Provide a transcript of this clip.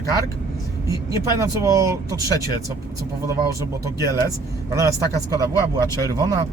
Kark. I nie pamiętam, co było to trzecie, co powodowało, że było to GLS. Natomiast taka Skoda była czerwona.